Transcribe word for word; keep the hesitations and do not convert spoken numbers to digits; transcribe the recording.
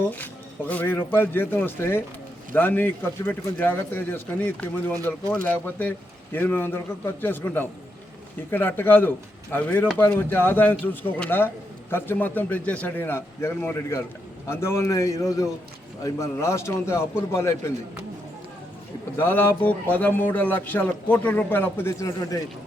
ఒక వెయ్యి రూపాయలు జీతం వస్తే దాన్ని ఖర్చు పెట్టుకుని జాగ్రత్తగా చేసుకొని తొమ్మిది వందలకో లేకపోతే ఎనిమిది వందలకో ఖర్చు చేసుకుంటాం. ఇక్కడ అట్ట కాదు, ఆ వెయ్యి రూపాయలు వచ్చే ఆదాయం చూసుకోకుండా ఖర్చు మొత్తం పెంచేశాడు ఈయన జగన్మోహన్ రెడ్డి గారు. అందువలన ఈరోజు మన రాష్ట్రం అంతా అప్పుల పాలైపోయింది. ఇప్పుడు దాదాపు పదమూడు లక్షల కోట్ల రూపాయలు అప్పు తెచ్చినటువంటి.